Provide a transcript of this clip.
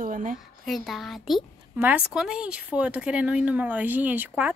Né? Verdade. Mas quando a gente for, eu tô querendo ir numa lojinha de 4